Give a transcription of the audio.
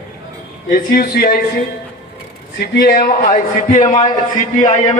SUCIC, CPMI, CPIM.